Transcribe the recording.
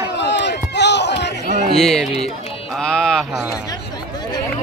ये भी आहा।